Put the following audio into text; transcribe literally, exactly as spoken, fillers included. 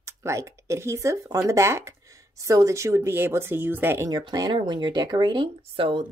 like adhesive on the back so that you would be able to use that in your planner when you're decorating. So